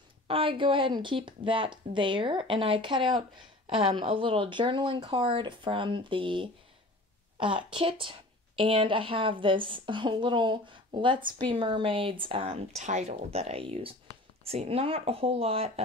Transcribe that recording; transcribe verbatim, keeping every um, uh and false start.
I go ahead and keep that there, and I cut out um, a little journaling card from the uh, kit, and I have this little Let's Be Mermaids um, title that I use. See, not a whole lot.